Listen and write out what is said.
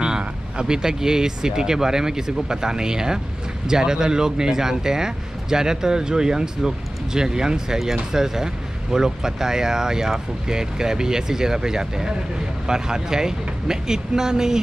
हाँ, अभी तक ये इस सिटी के बारे में किसी को पता नहीं है, ज़्यादातर लोग नहीं जानते हैं। ज़्यादातर जो यंग्स है, यंगस्टर्स है, वो लोग पताया या फुकेट, क्रैबी ऐसी जगह पे जाते हैं, पर हाथियाई में इतना नहीं।